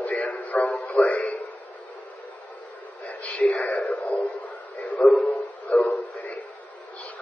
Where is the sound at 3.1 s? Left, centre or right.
Left.